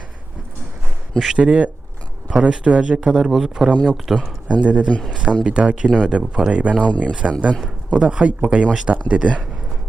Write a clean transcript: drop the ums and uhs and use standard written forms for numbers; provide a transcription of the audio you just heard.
Müşteriye para üstü verecek kadar bozuk param yoktu. Ben de dedim sen bir dahakine öde bu parayı, ben almayayım senden. O da hay bakayım işte dedi.